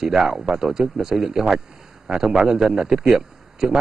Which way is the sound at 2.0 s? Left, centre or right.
Right.